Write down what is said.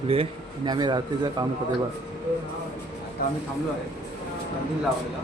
आणि आम्ही रात्रीचं काम करतोय बघ. आता आम्ही थांबलो आहे कंदील लावायला.